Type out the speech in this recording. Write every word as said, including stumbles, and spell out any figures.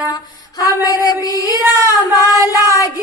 हमरे बीरा माला।